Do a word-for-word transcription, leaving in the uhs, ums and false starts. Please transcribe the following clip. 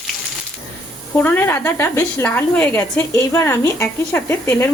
ফোড়নের আদাটা বেশ লাল হয়ে গেছে। এইবার আমি একই সাথে তেলের